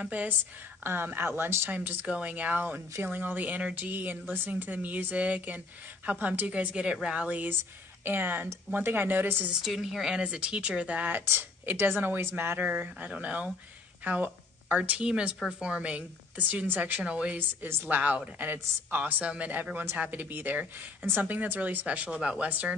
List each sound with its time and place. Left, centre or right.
0.0 s speech: right
0.8 s speech: right
1.7 s speech: right
8.0 s speech: right
9.7 s speech: centre; by 11.1 s right
11.1 s speech: right
12.6 s speech: right
17.0 s speech: centre
17.4 s speech: right